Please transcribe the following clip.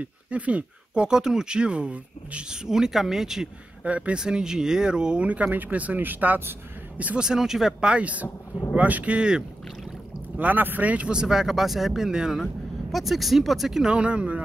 Enfim, qualquer outro motivo, unicamente pensando em dinheiro ou unicamente pensando em status. E se você não tiver paz, eu acho que lá na frente você vai acabar se arrependendo, né? Pode ser que sim, pode ser que não, né?